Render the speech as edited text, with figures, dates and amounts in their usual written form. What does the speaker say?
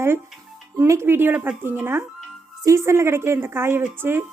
இன்றைக்கி வீடியோவில் பார்த்தீங்கன்னா சீசனில் கிடைக்கிற இந்த காயை வச்சு